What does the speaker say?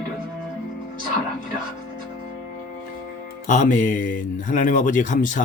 일은 사랑이라. 아멘. 하나님 아버지 감사.